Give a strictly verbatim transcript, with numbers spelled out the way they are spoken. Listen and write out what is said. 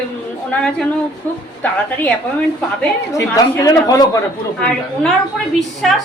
ওনারা যেন খুব তাড়াতাড়ি অ্যাপয়েন্টমেন্ট পাবে এবং আসে। সিদ্ধান্ত যেন ফলো করে পুরোপুরি। আর ওনার উপরে বিশ্বাস।